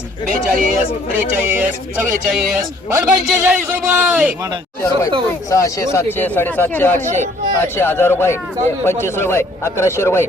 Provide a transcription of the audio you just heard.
42, 43, 44, 45 रुपये, 600, 700, 750, 800, 800, 1000 रुपये, 25 रुपये, 1100 रुपये.